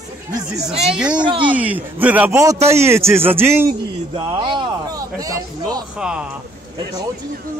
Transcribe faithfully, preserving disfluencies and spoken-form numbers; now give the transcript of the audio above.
Вы здесь за деньги. Вы работаете за деньги, да. Это плохо. Это очень плохо.